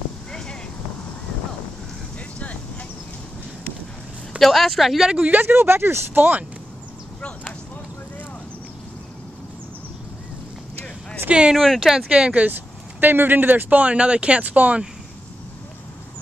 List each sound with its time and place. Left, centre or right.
2.1 s vehicle: left
4.4 s speech: centre
5.2 s speech: right
5.5 s speech: right
11.2 s speech: centre
11.5 s speech: centre
12.1 s speech: right
12.4 s speech: right
13.7 s speech: right